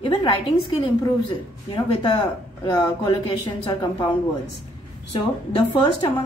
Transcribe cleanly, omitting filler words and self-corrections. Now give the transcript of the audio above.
Even writing skill improves, you know, with the collocations or compound words. So the first among